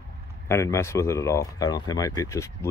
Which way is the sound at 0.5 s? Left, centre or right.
Centre.